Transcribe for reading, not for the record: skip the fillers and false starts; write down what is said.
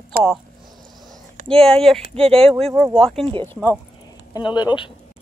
Paw. Yeah, yesterday we were walking Gizmo, and the little